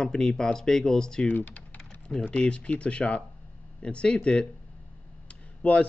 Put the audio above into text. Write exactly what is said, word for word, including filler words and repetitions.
Company Bob's Bagels to, you know, Dave's Pizza Shop and saved it. Well, as